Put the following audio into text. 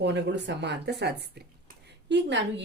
ಕೋನಗಳು ಸಮ ಅಂತ ಸಾಧಿಸಿದ್ರಿ. ಈಗ ನಾನು.